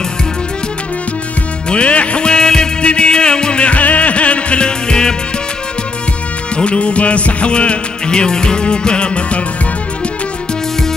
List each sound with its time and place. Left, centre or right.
1.7 s music: left
6.5 s music: left